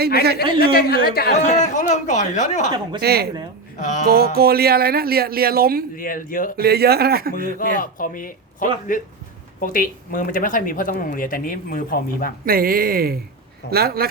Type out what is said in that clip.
ไม่ใช่ ไม่ลืม แล้วจะ เออเขาเริ่มก่อนอีกแล้วนี่หว่า แต่ผมก็ชนะอยู่แล้ว โกเลียอะไรนะเลียล้ม เรียเยอะ เลียเยอะนะ มือก็พอมีเพราะปกติมือมันจะไม่ค่อยมีเพราะต้องลงเรียนแต่นี้มือพอมีบ้าง นี่แล้ว